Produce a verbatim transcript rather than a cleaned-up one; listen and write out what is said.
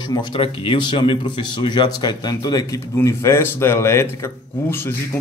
Vou mostrar aqui. Eu, seu amigo professor Jads Caetano, toda a equipe do Universo da Elétrica, cursos e